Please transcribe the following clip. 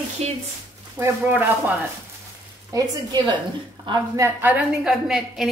Kids, we're brought up on it. It's a given. I don't think I've met any.